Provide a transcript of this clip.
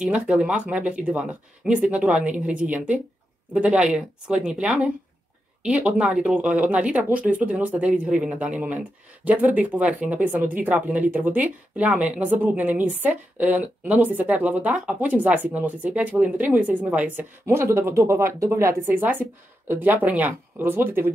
Стінах, килимах, меблях і диванах. Містить натуральні інгредієнти, видаляє складні плями. І 1 літра коштує 199 гривень на даний момент. Для твердих поверхень написано 2 краплі на літр води, плями на забруднене місце, наноситься тепла вода, а потім засіб наноситься. І 5 хвилин витримується і змивається. Можна додати цей засіб для прання, розводити.